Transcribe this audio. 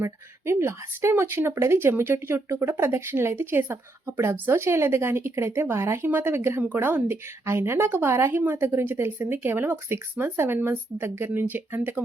మేము last time వచ్చినప్పుడు అది జమ్మి చెట్టు చుట్టూ కూడా ప్రదక్షిణలు అయితే చేసాం. అప్పుడు అబ్జర్వ్ చేయలేదు కానీ ఇక్కడైతే వారాహిమాత విగ్రహం కూడా ఉంది. అయినా నాకు వారాహిమాత గురించి తెలిసింది కేవలం ఒక 6 మంత్స్, 7 మంత్స్ దగ్గర నుంచి. అంతకు.